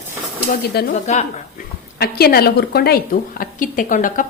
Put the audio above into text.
ಇವಾಗ ಇದನ್ನು ಅಕ್ಕಿಯನ್ನೆಲ್ಲ ಹುರ್ಕೊಂಡಾಯ್ತು. ಅಕ್ಕಿ ತೆಕೊಂಡ ಕಪ್.